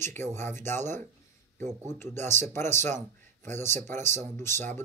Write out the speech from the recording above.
Que é o Havdalah, que é o culto da separação. Faz a separação do sábado.